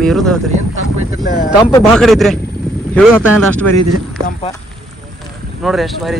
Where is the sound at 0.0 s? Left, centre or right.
Centre.